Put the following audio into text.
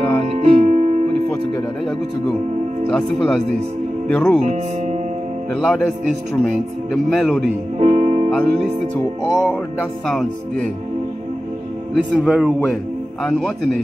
And E. Put the four together, then you're good to go. So as simple as this. The root, the loudest instrument, the melody, and listen to all that sounds there. Listen very well. And one thing is,